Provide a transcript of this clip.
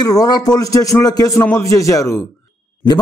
Rural police స్టేషన్లో case నమోదు చేశారు.